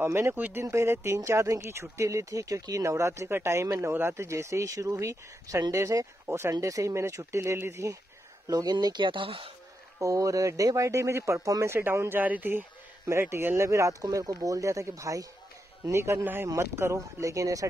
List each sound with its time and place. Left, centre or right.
0.0 s speech: right
8.5 s speech: right
9.9 s speech: right